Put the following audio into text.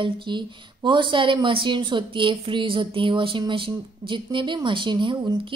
की बहुत सारे मशीन्स होती है, फ्रीज होती है, वॉशिंग मशीन, जितने भी मशीन है उनकी।